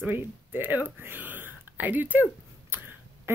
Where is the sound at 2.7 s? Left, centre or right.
Right.